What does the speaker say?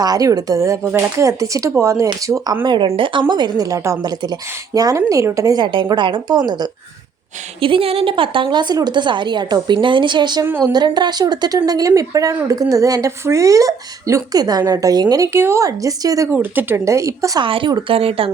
സാരി ഉടുത്തത്. അപ്പോൾ വിളക്ക് കത്തിച്ചിട്ട് പോകാമെന്ന് വിചാരിച്ചു. അമ്മ ഇവിടെ ഉണ്ട്. അമ്മ വരുന്നില്ല കേട്ടോ അമ്പലത്തിൽ. ഞാനും നീലൂട്ടനും ചേട്ടയും കൂടാണ് പോകുന്നത്. ഇത് ഞാൻ എന്റെ 10ാം ക്ലാസ്സിൽ ഉടുത്ത സാരി കേട്ടോ. പിന്നെ അതിന് ശേഷം 1-2 പ്രാവശ്യം ഉടുത്തിട്ടുണ്ടെങ്കിലും ഇപ്പോഴാണ് ഉടുക്കുന്നത്. എന്റെ ഫുള്ള് ലുക്ക് ഇതാണ് കേട്ടോ. എങ്ങനെയൊക്കെയോ അഡ്ജസ്റ്റ് ചെയ്തൊക്കെ ഉടുത്തിട്ടുണ്ട്. ഇപ്പോൾ സാരി ഉടുക്കാനായിട്ട്.